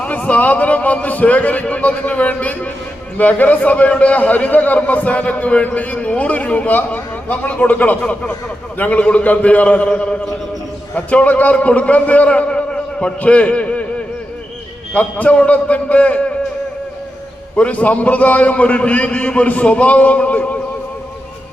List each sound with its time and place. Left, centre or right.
0.0 s a man's voice: left
14.9 s a man's voice: left
17.6 s a man's voice: left